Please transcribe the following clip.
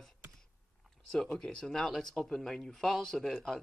So, okay, so now let's open my new file. So